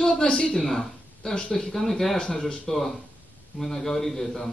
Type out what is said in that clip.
Все относительно. Так что, хиканы, конечно же, что мы наговорили, это.